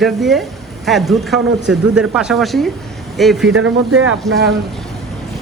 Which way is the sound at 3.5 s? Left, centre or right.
Right.